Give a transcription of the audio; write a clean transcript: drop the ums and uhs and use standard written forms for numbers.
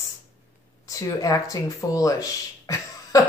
to acting foolish.